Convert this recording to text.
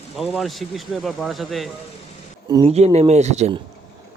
ভগবান শ্রীকৃষ্ণ এবার বারাসাতে নিজে নেমে এসেছেন।